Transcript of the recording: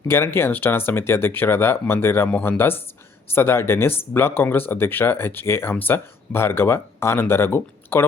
Guarantee ಅನುಷ್ಠಾನ ಸಮಿತಿ ಅಧ್ಯಕ್ಷರಾದ ಮಂದಿರ ಮೋಹನ್ ದಾಸ್, ಸದಾ ಡೆನಿಸ್, ಬ್ಲಾಕ್ ಕಾಂಗ್ರೆಸ್ ಅಧ್ಯಕ್ಷ HA ಹಂಸ, ಭಾರ್ಗವ, ಆನಂದ ರಘು.